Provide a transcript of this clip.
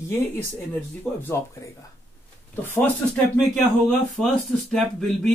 ये इस एनर्जी को एब्जॉर्ब करेगा। तो फर्स्ट स्टेप में क्या होगा? First step will be